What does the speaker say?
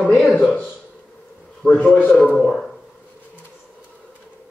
Commands us, rejoice evermore.